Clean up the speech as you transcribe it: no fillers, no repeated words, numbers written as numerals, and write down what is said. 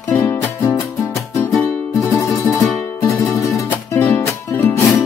(no speech)